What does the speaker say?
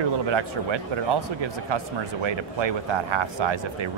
A little bit extra width, but it also gives the customers a way to play with that half size if they